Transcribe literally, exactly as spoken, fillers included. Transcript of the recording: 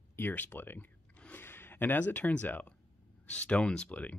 Ear splitting. And as it turns out, stone splitting.